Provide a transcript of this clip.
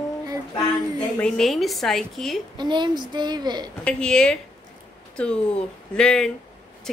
My name is Psyche. My name's David. We're here to learn.